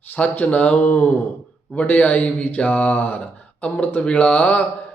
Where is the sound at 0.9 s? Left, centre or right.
Left.